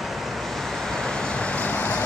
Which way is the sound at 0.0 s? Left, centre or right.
Centre.